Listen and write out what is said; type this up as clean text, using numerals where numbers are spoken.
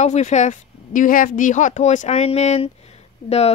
You have the Hot Toys Iron Man, the